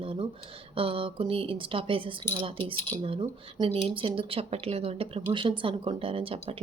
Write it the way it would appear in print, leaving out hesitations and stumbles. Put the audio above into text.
కొన్ని ఇన్స్టా పేజెస్లో అలా తీసుకున్నాను. నేను నేమ్స్ ఎందుకు చెప్పట్లేదు అంటే ప్రమోషన్స్ అనుకుంటారని చెప్పట్లేదు.